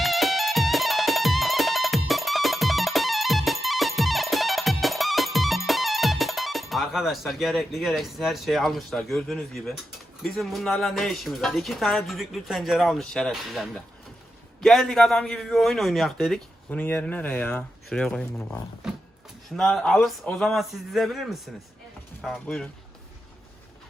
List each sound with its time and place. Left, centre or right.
0.0 s music: centre
10.2 s speech: centre
16.6 s speech: left
17.9 s speech: centre
18.8 s a sound: centre
19.5 s speech: centre
22.3 s speech: centre